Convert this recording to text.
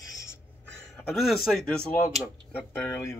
I'm just gonna say this a lot, but I barely.